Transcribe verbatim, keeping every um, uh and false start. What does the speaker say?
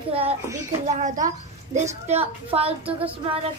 रहा दिख रहा था। देख सकते हो फालतू का सामान।